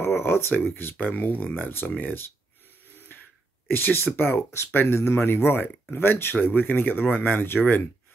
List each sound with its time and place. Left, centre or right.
0.0 s speech: left
3.7 s speech: left